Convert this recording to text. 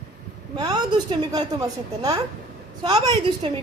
ম্যাও দুষ্টামি করে তোমার সাথে না? সবাই দুষ্টামি।